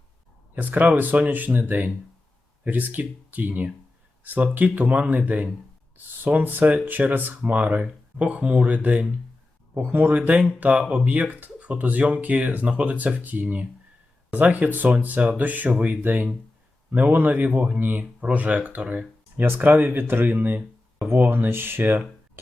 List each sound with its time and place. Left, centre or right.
0.5 s speech: right
9.8 s speech: right
19.4 s speech: right